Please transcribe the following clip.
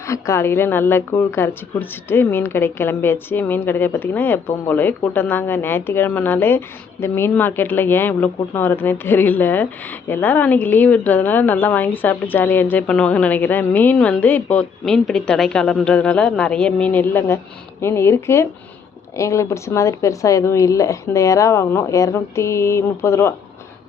காலையில் நல்லா கூழ் கரைச்சி குடிச்சிட்டு மீன் கடைக்கு கிளம்பியாச்சு. மீன் கடையில் பார்த்திங்கன்னா எப்பவும் போலவே கூட்டம் தாங்க. ஞாயிற்றுக்கிழமைனாலே இந்த மீன் மார்க்கெட்டில் ஏன் இவ்வளோ கூட்டம் வருதுன்னே தெரியல. எல்லோரும் அன்றைக்கி லீவுன்றதுனால நல்லா வாங்கி சாப்பிட்டு ஜாலியாக என்ஜாய் பண்ணுவாங்கன்னு நினைக்கிறேன். மீன் வந்து இப்போது மீன்பிடி தடைக்காலம்ன்றதுனால நிறைய மீன் இல்லைங்க. மீன் இருக்குது, எங்களுக்கு பிடிச்ச மாதிரி பெருசாக எதுவும் இல்லை. இந்த எறா வாங்கினோம், 230 ரூபா.